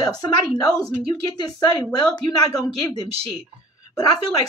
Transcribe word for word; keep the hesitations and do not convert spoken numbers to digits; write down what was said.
Somebody knows when you get this sudden wealth, you're not gonna give them shit. But I feel like